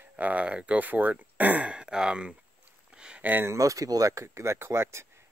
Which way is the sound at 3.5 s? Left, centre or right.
Right.